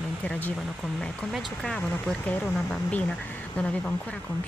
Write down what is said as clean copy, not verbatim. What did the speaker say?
Interagivano con me giocavano perché ero una bambina, non avevo ancora compiuto.